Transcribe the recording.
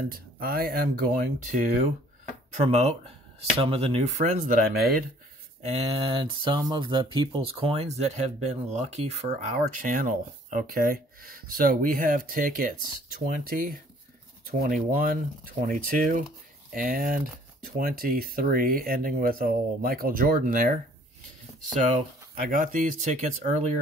And I am going to promote some of the new friends that I made and some of the people's coins that have been lucky for our channel. Okay, so we have tickets 20, 21, 22, and 23, ending with old Michael Jordan there. So I got these tickets earlier.